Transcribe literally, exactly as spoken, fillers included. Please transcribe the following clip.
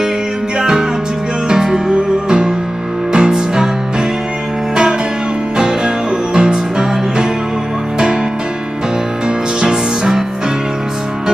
You've got to go through. It's not me, no, no, no, no, it's not you. It's just some things.